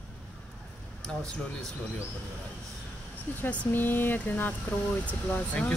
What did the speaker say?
Now slowly, slowly open your eyes. Сейчас медленно откройте глаза. Thank you.